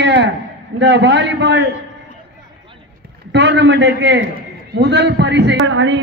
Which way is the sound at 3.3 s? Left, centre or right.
Right.